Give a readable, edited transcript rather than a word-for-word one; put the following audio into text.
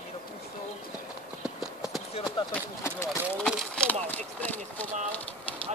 Do pusu. A zkus si dostat to pusu znova dolů. Zpomal, extrémně zpomal.